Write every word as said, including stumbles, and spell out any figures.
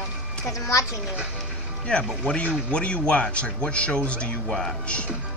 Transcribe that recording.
Because I'm watching you. Yeah, but what do you what do you watch? Like, what shows do you watch?